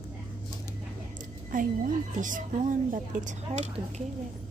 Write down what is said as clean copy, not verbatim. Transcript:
I want this one, but it's hard to get it.